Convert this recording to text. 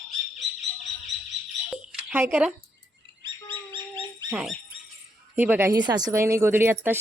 हाय करा, हाय. ही बघा, ही सासूबाईने गोदडी आत्ता.